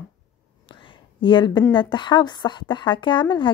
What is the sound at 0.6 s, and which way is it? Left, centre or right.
Whispering, centre.